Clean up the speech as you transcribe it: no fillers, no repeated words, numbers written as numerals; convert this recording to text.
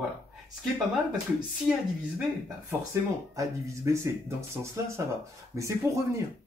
Voilà. Ce qui est pas mal parce que si A divise B, bah forcément A divise BC. Dans ce sens-là, ça va. Mais c'est pour revenir.